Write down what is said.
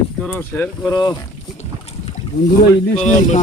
করো, শেয়ার করো। বন্ধুরা, ইলিশ নেই।